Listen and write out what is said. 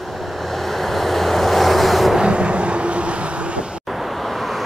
(no speech)